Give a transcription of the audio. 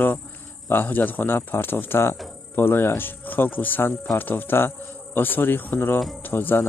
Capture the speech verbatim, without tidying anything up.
Ба ҳоҷатхона партофта, болояш хоку санг партофта, осори хунро тоза.